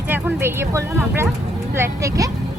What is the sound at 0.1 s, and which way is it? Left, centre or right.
Speech, centre.